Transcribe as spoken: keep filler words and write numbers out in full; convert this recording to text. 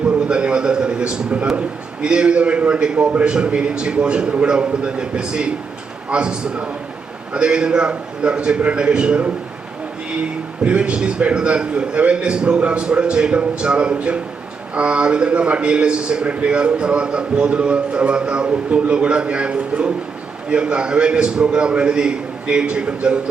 పూర్వక ధన్యవాదాలు తెలియజేసుకుంటున్నాను. ఇదే విధమైనటువంటి కోఆపరేషన్ మీ నుంచి భవిష్యత్తులో కూడా ఉంటుందని చెప్పేసి ఆశిస్తున్నాను. అదేవిధంగా ఇందాక చెప్పినట్టు నగేష్ గారు, ఈ prevention is better than cure, awareness programs కూడా చేయటం చాలా ముఖ్యం. ఆ విధంగా మా డిఎల్ఎస్సి సెక్రటరీ గారు, తర్వాత బోధులు, తర్వాత ఉట్నూరులో కూడా న్యాయమూర్తులు ఈ యొక్క అవేర్నెస్ ప్రోగ్రామ్ అనేది క్రియేట్ చేయడం జరుగుతుంది.